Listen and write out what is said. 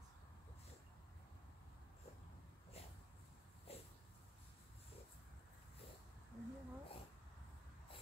Und hier raus.